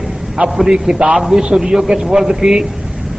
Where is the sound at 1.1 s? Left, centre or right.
Centre.